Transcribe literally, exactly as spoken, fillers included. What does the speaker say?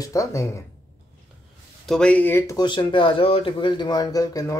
रिश्ता नहीं है। तो भाई एट्थ क्वेश्चन पे आ जाओ। Typical demand curve can not.